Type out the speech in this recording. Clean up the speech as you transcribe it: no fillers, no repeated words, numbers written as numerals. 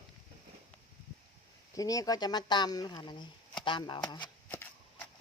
ทีนี้ก็จะมาตำค่ะ มานี่ตำเอาค่ะ